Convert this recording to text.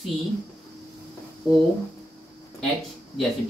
COH जैसे।